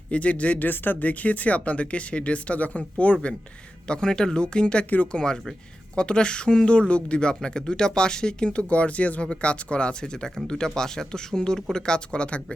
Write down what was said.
এই যে যে ড্রেসটা দেখিয়েছি আপনাদেরকে, সেই ড্রেসটা যখন পরবেন তখন এটা লুকিংটা কীরকম আসবে, কতটা সুন্দর লুক দিবে আপনাকে। দুইটা পাশেই কিন্তু গর্জিয়াসভাবে কাজ করা আছে, যে দেখেন দুইটা পাশে এত সুন্দর করে কাজ করা থাকবে।